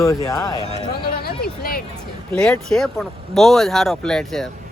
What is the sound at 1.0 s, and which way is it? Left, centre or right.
Speech, left.